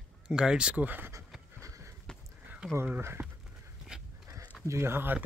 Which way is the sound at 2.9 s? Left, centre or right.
Right.